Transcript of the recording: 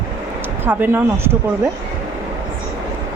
খাবে না, নষ্ট করবে।